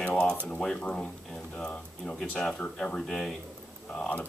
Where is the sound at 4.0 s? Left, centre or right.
Left.